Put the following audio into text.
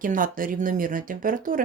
Кімнатної рівномірної температури.